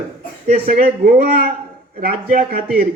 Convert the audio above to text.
ते सगळे गोवा राज्या खातीर.